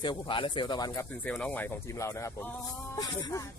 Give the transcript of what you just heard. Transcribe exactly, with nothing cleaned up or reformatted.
เซลล์ภูผาและเซลล์ตะวันครับเป็นเซลล์น้องใหม่ของทีมเรานะครับผม อ๋อค่ะ